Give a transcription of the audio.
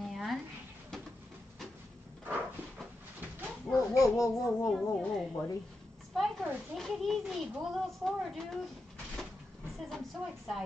Man. Whoa, whoa, whoa, whoa, whoa, whoa, whoa, buddy. Spiker, take it easy. Go a little slower, dude. He says, I'm so excited.